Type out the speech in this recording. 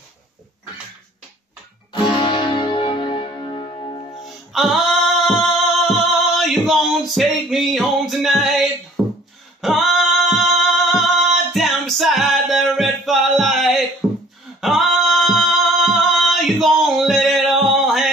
Ah, you gonna take me home tonight? Ah, down beside the red firelight. Ah, you gonna let it all hang.